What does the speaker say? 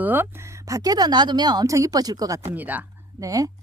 밖에다 놔두면 엄청 이뻐질 것 같습니다. 네.